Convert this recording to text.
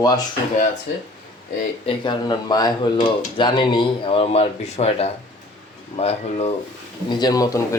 ওয়াশরুমে আছে, এই কারণে মা হলো জানেনি আমার মার বিষয়টা। মা হলো নিজের মতন করে।